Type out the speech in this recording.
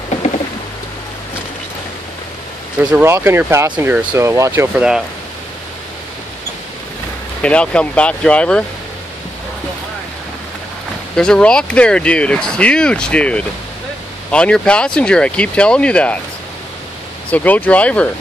There's a rock on your passenger, so watch out for that. Okay, now come back, driver. There's a rock there, dude. It's huge, dude. On your passenger, I keep telling you that. So go driver.